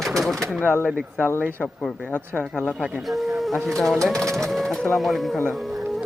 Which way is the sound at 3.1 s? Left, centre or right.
Centre.